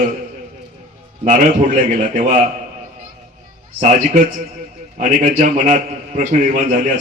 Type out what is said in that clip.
नारळ फोडला गेला तेव्हा साहजिकच अनेकांच्या मनात प्रश्न निर्माण झाले.